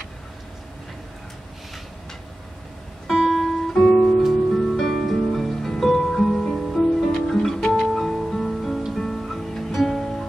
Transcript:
(no speech)